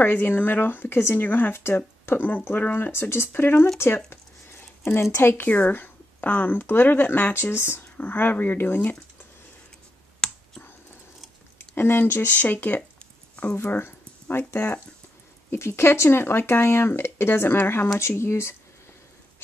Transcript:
Crazy in the middle, because then you're going to have to put more glitter on it. So just put it on the tip and then take your glitter that matches, or however you're doing it, and then just shake it over like that. If you're catching it like I am, it doesn't matter how much you use.